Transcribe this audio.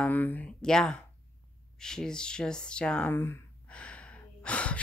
Yeah, she's just,